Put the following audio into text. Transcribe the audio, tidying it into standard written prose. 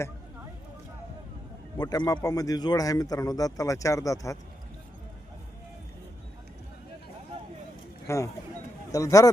मोठ्या मापामध्ये जोड आहे मित्रांनो, दाताला चार दातात. हां, त्याला धरा.